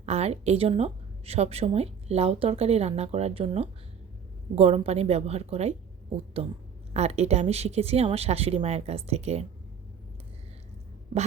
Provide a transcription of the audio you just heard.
আর এই জন্য সবসময় লাউ তরকারি রান্না করার জন্য গরম পানি ব্যবহার করাই উত্তম। আর এটা আমি শিখেছি আমার শাশুড়ি মায়ের কাছ থেকে।